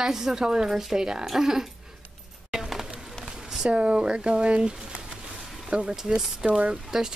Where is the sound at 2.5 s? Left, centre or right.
Centre.